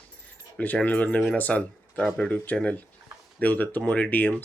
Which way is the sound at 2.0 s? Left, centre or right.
Centre.